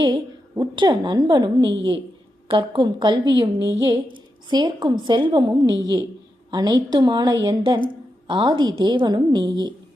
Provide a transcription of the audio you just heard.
உற்ற நண்பனும் நீயே, கற்கும் கல்வியும் நீயே, சேர்க்கும் செல்வமும் நீயே, அனைத்துமான எந்தன் ஆதி தேவனும் நீயே.